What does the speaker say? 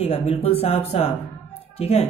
बिल्कुल साफ साफ, ठीक है।